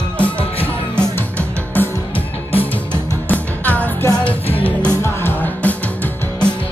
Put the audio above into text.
Oh, Connie, I've got a pain in my heart.